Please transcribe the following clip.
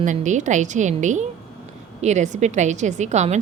ఉందండి. ట్రై చేయండి. ఈ రెసిపీ ట్రై చేసి కామెంట్స్.